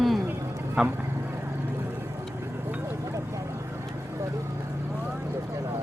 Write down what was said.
Không.